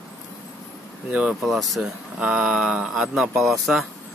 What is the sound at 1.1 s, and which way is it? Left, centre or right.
Speech, centre.